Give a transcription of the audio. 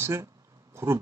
Quruq.